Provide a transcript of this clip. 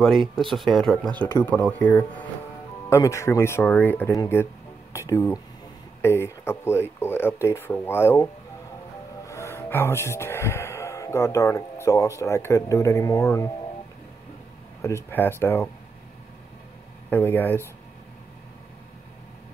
Everybody, this is Soundtrack Master 2.0 here. I'm extremely sorry I didn't get to do a update for a while. I was just god darn exhausted. I couldn't do it anymore, and I just passed out. Anyway, guys.